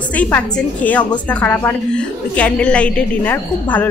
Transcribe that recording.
বুঝতেই পারছেন খেয়ে অবস্থা খারাপ। আর ওই ক্যান্ডেল লাইটের ডিনার খুব ভালো।